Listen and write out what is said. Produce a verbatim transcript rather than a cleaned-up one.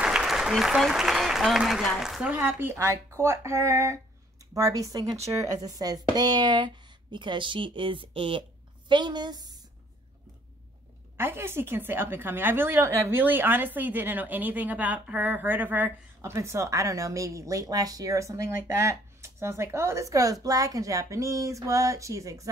Yes, I did. Oh my God. So happy I caught her. Barbie signature, as it says there, because she is a famous, I guess you can say up and coming. I really don't, I really honestly didn't know anything about her, heard of her up until, I don't know, maybe late last year or something like that. So I was like, oh, this girl is black and Japanese. What? She's exotic.